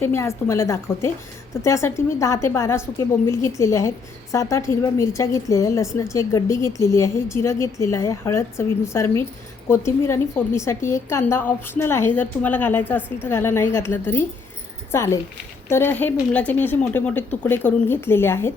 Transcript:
ते मी आज तुम्हाला दाखवते. तर त्यासाठी मी 10 ते 12 सुके बोंबील घेतलेले आहेत, 7-8 हिरव्या मिरच्या घेतलेल्या आहेत, लसणाची एक गड्डी घेतलेली आहे, जिरं घेतलेलं आहे, हळद, चवीनुसार मीठ, कोथिंबीर आणि फोडणीसाठी एक कांदा ऑप्शनल आहे, जर तुम्हाला घालायचा असेल तर घाला, नाही घातला तरी चालेल. तर हे बोंबलाचे मी असे मोठे मोठे तुकडे करून घेतलेले आहेत.